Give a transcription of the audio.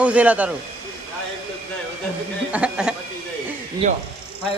કેવું છે તારું? લ્યો.